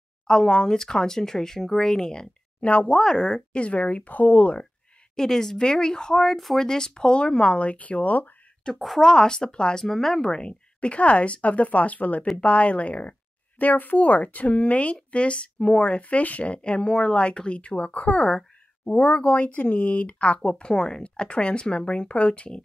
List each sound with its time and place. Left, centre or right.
0.3 s speech: centre
2.6 s speech: left
3.0 s speech: centre; by 4.6 s left
5.1 s speech: centre; by 8.3 s left
8.7 s a woman's voice: centre
9.0 s speech: centre
9.8 s speech: centre; by 22.6 s left